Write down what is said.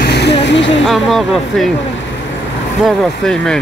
Ne razmišljajući A moglo se i meni.